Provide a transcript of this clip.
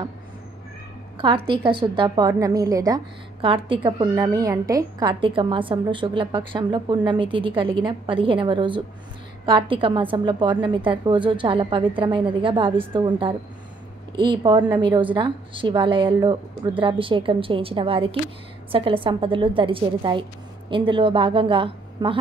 కార్తీక శుద్ధ పౌర్ణమి లేదా కార్తీక పున్నమి అంటే కార్తీక మాసంలో శుక్లపక్షంలో పున్నమి తిథి కలిగిన 15వ రోజు. కార్తీక మాసంలో పౌర్ణమి రోజు చాలా పవిత్రమైనదిగా భావిస్తూ ఉంటారు. ఈ పౌర్ణమి రోజున శివాలయాల్లో రుద్రాభిషేకం చేయించిన వారికి సకల సంపదలు దరిచేరుతాయి. ఇందులో భాగంగా.